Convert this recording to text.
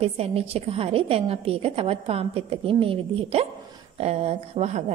අපේ සෑන්ඩ්විච් එක හරි. දැන් අපි ඒක තවත් පාන් පෙත්තකින් මේ විදිහට වහගන්න.